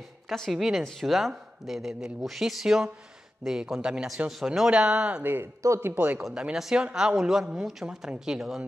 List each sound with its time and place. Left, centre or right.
0.3 s speech: centre
5.2 s speech: right
5.9 s speech: centre
6.2 s speech: centre